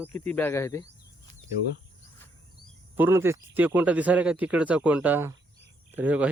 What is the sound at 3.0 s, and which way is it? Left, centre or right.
Speech, centre.